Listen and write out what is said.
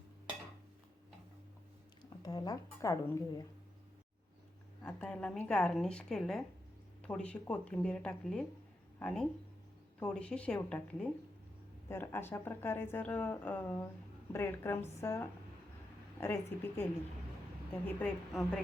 आता ह्याला काढून घेऊया. आता ह्याला मी गार्निश केलं आहे, थोडीशी कोथिंबीर टाकली आणि थोडीशी शेव टाकली. तर अशा प्रकारे जर ब्रेड क्रम्सचा रेसिपी केली तर ही.